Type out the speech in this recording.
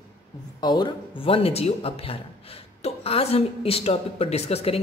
और वन्य जीव अभ्यारण्य। तो आज हम इस टॉपिक पर डिस्कस करेंगे।